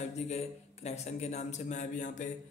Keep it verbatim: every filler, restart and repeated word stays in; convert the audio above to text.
जी के कनेक्शन के नाम से मैं अभी यहाँ पे।